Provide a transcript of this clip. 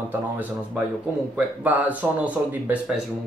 Se non sbaglio. Comunque sono soldi ben spesi comunque.